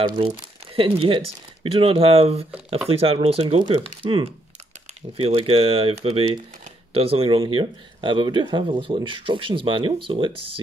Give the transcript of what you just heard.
Admiral, and yet we do not have a Fleet Admiral Sengoku. I feel like I've maybe done something wrong here, but we do have a little instructions manual, so let's